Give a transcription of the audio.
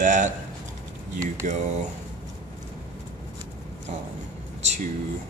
That you go to